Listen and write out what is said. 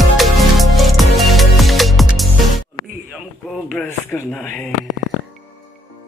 अभी हमको ब्रश करना है।